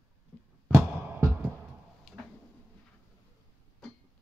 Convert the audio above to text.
(no speech)